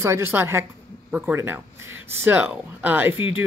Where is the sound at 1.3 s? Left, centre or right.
Right.